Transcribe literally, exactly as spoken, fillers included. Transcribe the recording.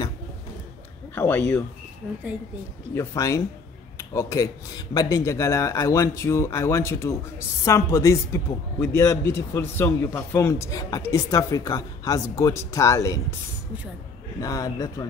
How are you? I'm fine, thank you. You're fine? Okay. But then njagala, I want you I want you to sample these people with the other beautiful song you performed at East Africa Has Got Talent. Which one? Nah, that one.